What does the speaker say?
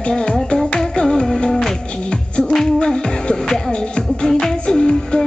かった過去の傷は突然突き出して。